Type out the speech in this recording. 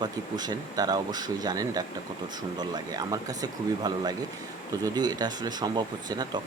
পাখি পুষেন তারা অবশ্যই জানেন ডাকটা কত সুন্দর লাগে। আমার কাছে খুবই ভালো লাগে। তো যদিও এটা আসলে সম্ভব হচ্ছে না, তখন।